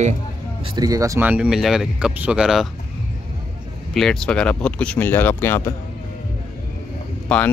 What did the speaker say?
इस तरीके का सामान भी मिल जाएगा। देखिए कप्स वगैरह, प्लेट्स वगैरह, बहुत कुछ मिल जाएगा आपको यहाँ पे। पान।